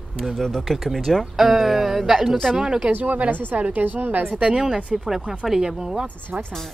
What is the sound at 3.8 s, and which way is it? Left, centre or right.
Speech, right.